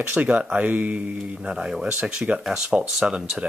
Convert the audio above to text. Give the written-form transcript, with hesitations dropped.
Actually got not iOS, I actually got Asphalt 7 today.